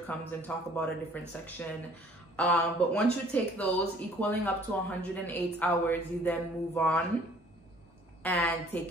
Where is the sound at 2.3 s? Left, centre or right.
Centre.